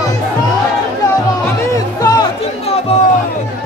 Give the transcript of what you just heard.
अमित शाह जिंदाबाद।